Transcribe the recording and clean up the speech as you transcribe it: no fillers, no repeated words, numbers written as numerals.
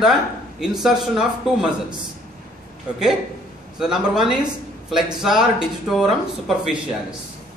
The insertion of two muscles. Okay, so number one is flexor digitorum superficialis.